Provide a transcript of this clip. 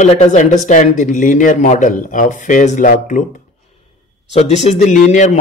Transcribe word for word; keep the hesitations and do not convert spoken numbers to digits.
Let us understand the linear model of phase lock loop. So this is the linear